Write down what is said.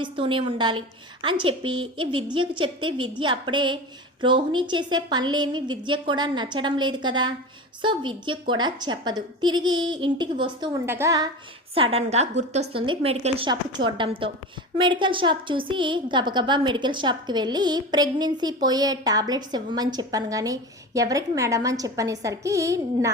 ఇస్తూనే ఉండాలి అని చెప్పి ఈ విద్యకు చెప్తే విద్య అప్పుడే రోహిణి చేసే పనులేమి విద్యకు కూడా నచ్చడం లేదు కదా, సో విద్యకు కూడా చెప్పదు. తిరిగి ఇంటికి వస్తూ ఉండగా సడన్గా గుర్తొస్తుంది మెడికల్ షాప్ చూడడంతో. మెడికల్ షాప్ చూసి గబగబా మెడికల్ షాప్కి వెళ్ళి ప్రెగ్నెన్సీ పోయే టాబ్లెట్స్ ఇవ్వమని చెప్పాను కానీ ఎవరికి మేడం అని చెప్పనేసరికి.